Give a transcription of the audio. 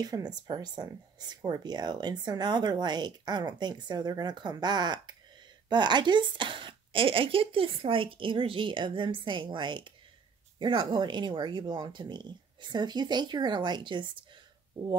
From this person, Scorpio. And so now they're like, I don't think so. They're going to come back. But I get this like energy of them saying like, you're not going anywhere. You belong to me. So if you think you're going to like just